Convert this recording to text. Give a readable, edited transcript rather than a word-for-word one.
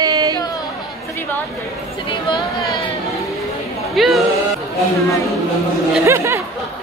Sedih banget, guys. Sedih banget.